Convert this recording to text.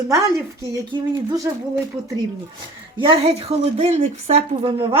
Наліпки, які мені дуже були потрібні. Я геть холодильник все повимивала.